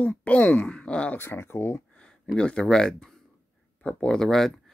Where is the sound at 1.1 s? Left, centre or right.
Left.